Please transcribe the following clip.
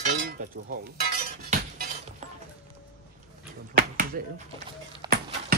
Cả chủ hậu. Còn không dễ lắm.